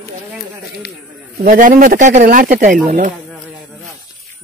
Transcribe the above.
बाजार में तो का करे लाट चटाइल बोलो।